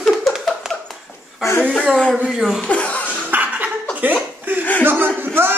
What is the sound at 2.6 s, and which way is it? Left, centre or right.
Laughter, centre.